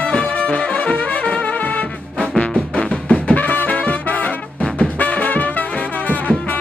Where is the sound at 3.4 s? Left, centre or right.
Left.